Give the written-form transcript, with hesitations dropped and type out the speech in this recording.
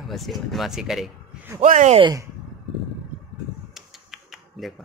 बस ये बदमाशी करेगी। ओए देखो।